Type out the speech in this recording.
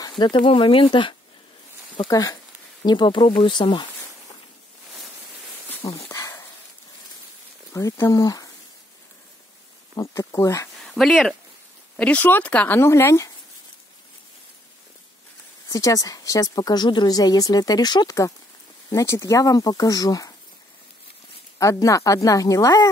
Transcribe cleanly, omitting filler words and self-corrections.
До того момента, пока не попробую сама. Вот. Поэтому вот такое. Валер, решетка, а ну глянь. Сейчас покажу, друзья, если это решетка, значит, я вам покажу. Одна гнилая.